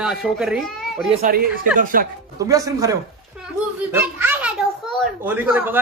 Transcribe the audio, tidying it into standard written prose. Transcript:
Show कर रही और ये सारी इसके दर्शक। तुम भी आइसक्रीम खा रहे हो? ओली को देखो।